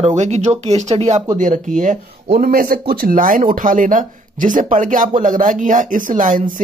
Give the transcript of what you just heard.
करोगे कि जो केस स्टडी आपको दे रखी है उनमें से कुछ लाइन उठा लेना जिसे पढ़ के आपको लग रहा है कि यहाँ इस लाइन से।